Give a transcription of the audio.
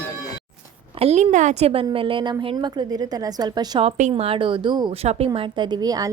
ಅಲ್ಲಿಂದ ಆಚೆ ಬಂದಮೇಲೆ ನಮ್ಮ ಹೆಣ್ಮಕ್ಳದ್ದು ಇರುತ್ತಲ್ಲ ಸ್ವಲ್ಪ ಶಾಪಿಂಗ್ ಮಾಡೋದು, ಶಾಪಿಂಗ್ ಮಾಡ್ತಾಯಿದ್ದೀವಿ.